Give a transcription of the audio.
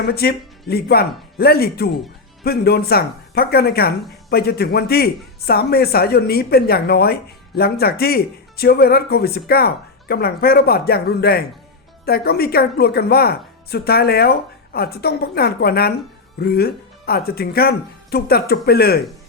มเปี้ยนชิพลีกวันและลีกทูเพิ่งโดนสั่งพักการแข่งขันไปจนถึงวันที่ 3 เมษายนนี้เป็นอย่างน้อย หลังจากที่เชื้อไวรัสโควิด -19 กำลังแพร่ระบาดอย่างรุนแรง แต่ก็มีการกลัวกันว่าสุดท้ายแล้วอาจจะต้องพักนานกว่านั้น หรืออาจจะถึงขั้นถูกตัดจบไปเลย